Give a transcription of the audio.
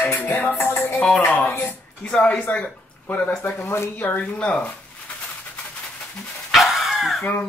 Hold on. You saw how he's like, put up that stack of money, you already know. You feel